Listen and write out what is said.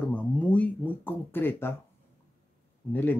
Muy, muy concreta un elemento.